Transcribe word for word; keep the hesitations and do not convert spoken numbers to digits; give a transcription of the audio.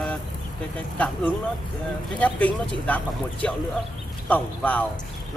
cái, cái cảm ứng nó, cái ép kính nó trị giá khoảng một triệu nữa, tổng vào.